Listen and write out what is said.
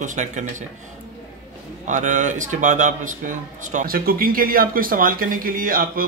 को सिलेक्ट करने से। और इसके बाद आप इसको स्टॉप। अच्छा, कुकिंग के लिए आपको इस्तेमाल करने के लिए आप।